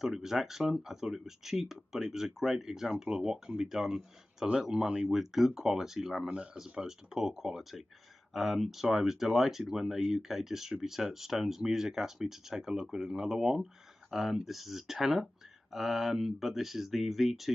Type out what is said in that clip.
Thought it was excellent. I thought it was cheap, but it was a great example of what can be done for little money with good quality laminate as opposed to poor quality. So I was delighted when their UK distributor Stones Music asked me to take a look at another one. This is a tenor, but this is the V2.